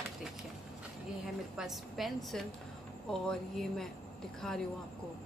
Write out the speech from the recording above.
देखिए ये है मेरे पास पेंसिल और ये मैं दिखा रही हूँ आपको।